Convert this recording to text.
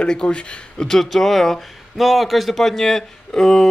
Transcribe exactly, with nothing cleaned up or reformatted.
Jelikož to, to, jo. No a každopádně uh,